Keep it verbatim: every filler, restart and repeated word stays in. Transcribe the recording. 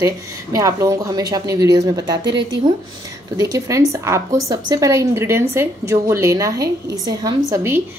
मैं आप लोगों को हमेशा अपनी वीडियोस में बताते रहती हूँ। तो देखिए फ्रेंड्स, आपको सबसे पहला इंग्रेडिएंट्स है जो वो लेना है, इसे हम सभी।